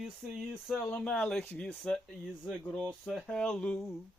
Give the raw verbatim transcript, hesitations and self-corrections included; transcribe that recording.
Вісе Ісел Мелех вісе із гросе хелу.